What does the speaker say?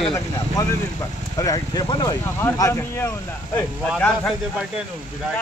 15 दिन पर। अरे खेपा ना भाई। अच्छा। वादा से जे बैठे नु विधायक।